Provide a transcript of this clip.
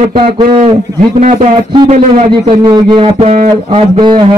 कोटा को जीतना तो अच्छी बल्लेबाजी करनी होगी। यहाँ पर आप गए।